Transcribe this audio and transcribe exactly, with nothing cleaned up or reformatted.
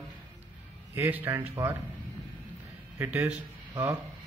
A stands for it is a.